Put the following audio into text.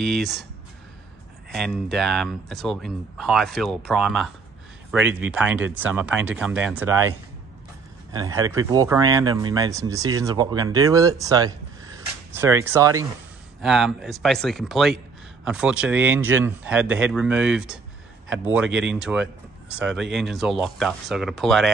Years, and it's all in Hyfil or primer, ready to be painted. So my painter come down today and had a quick walk around, and we made some decisions of what we're going to do with it. So it's very exciting. It's basically complete. Unfortunately, the engine had the head removed, had water get into it, so the engine's all locked up. So I've got to pull that out.